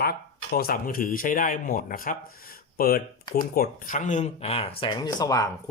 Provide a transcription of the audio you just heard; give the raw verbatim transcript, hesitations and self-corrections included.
ลั๊กโทรศัพท์มือถือใช้ได้หมดนะครับ เปิดคุณกดครั้งหนึ่งอ่า แสงมันจะสว่าง